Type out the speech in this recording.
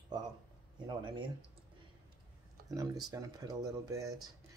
Well, you know what I mean. And I'm just gonna put a little bit.